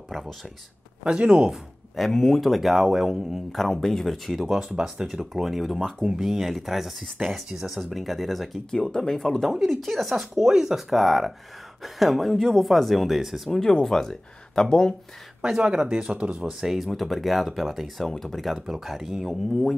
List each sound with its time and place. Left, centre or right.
1.0 s speech: centre
1.5 s speech: centre
3.5 s speech: centre
5.8 s speech: centre
6.0 s speech: centre
8.9 s speech: centre
13.5 s speech: centre
15.4 s speech: centre
16.6 s speech: centre
18.0 s speech: centre